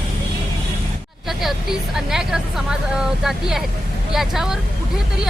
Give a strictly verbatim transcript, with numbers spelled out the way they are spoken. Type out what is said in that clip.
आमच्या तेहतीस अन्यायग्रस्त समाज अ, जाती आहेत, याच्यावर कुठेतरी.